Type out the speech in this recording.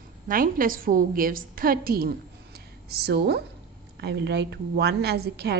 9 plus 4 gives 13. So I will write 1 as a carry.